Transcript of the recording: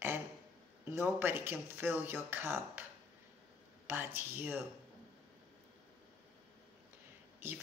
And nobody can fill your cup but you.